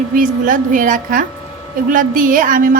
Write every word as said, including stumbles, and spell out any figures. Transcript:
পিসগুলো ধুয়ে রাখা, এগুলা দিয়ে আমি।